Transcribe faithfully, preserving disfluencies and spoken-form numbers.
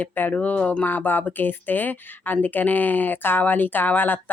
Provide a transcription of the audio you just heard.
చెప్పాడు మా బాబుకి వేస్తే. అందుకనే కావాలి కావాలత్త.